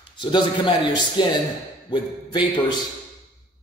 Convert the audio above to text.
So it doesn't come out of your skin with vapors.